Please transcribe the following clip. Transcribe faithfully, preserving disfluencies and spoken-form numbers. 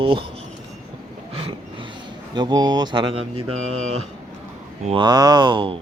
여보, 사랑합니다. 와우.